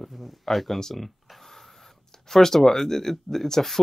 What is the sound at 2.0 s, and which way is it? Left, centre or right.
Speech, centre.